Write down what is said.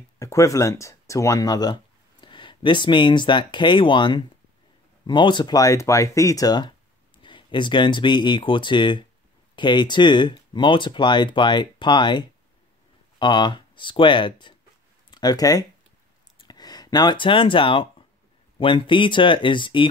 Equivalent to one another. This means that K1 multiplied by theta is going to be equal to K2 multiplied by pi r squared. Okay? Now it turns out when theta is